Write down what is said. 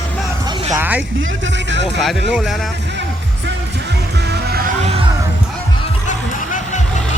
สาย โอ้สายถึงนู่นแล้วนะ